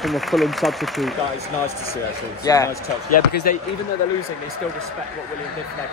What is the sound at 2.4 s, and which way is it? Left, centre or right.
Speech, centre.